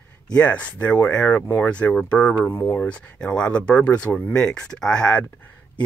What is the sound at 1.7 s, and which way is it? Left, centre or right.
Speech, centre.